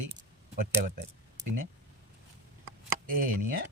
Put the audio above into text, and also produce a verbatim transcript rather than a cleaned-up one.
ഒറ്റ കൊത്തൽ. പിന്നെ ഏ നീ.